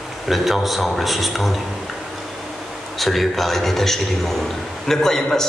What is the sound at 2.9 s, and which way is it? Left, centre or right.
A man's voice, centre.